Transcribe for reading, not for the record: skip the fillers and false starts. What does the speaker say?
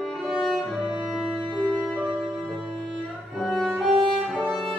(no speech)